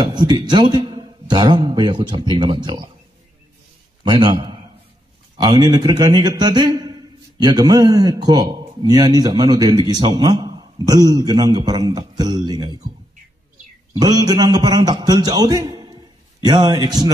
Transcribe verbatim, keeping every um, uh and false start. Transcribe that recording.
Kude jaude darang bayako champeng na manjawa. Maina angni nekrikani gitade ya game ko niani jamano den digi saunga bel genang parang daktel lingaiko. Bel genang parang daktel jaude ya action.